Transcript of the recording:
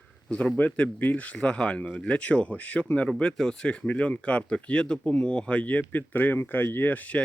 Зробити більш загальною. Для чого? Щоб не робити оцих мільйон карток. Є допомога, є підтримка, є ще.